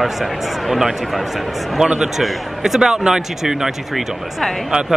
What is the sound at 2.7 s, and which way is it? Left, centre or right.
Speech, right.